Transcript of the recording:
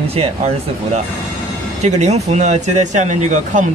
线24伏的，这个0伏呢接在下面这个 COM。